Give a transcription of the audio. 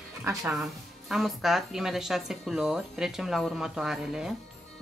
Așa, am uscat primele 6 culori, trecem la următoarele.